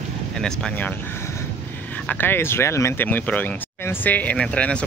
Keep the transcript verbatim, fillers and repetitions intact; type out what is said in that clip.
En español. Acá es realmente muy provincial. Pensé en entrar en su